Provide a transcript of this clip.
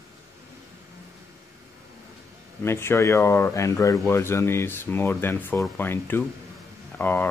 Make sure your Android version is more than 4.2 or